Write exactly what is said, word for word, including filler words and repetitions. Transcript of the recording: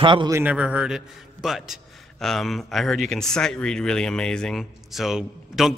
Probably never heard it, but um, I heard you can sight read really amazing. So don't.